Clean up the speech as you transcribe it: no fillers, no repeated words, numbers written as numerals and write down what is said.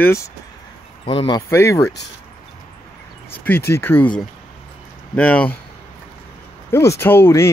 Is one of my favorites. It's PT Cruiser. Now, it was towed in.